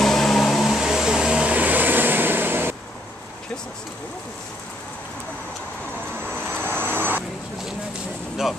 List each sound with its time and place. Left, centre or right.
0.0 s vehicle: centre; by 2.7 s right
6.4 s vehicle: right